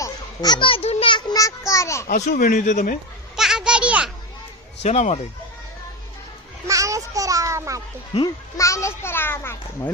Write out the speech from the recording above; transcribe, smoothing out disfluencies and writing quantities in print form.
આ બધું નાક નાક કરે. આ શું વીણ્યું છે તમે? કાગળિયા. શેના માટે? માઇનસ કરાવવા માટે. હમ? માઇનસ કરાવવા માટે.